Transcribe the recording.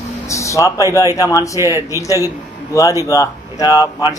সওয়াব পাইবা, ইটা মানষে দিল থাকি দোয়া দিবা, ইটা মানষে।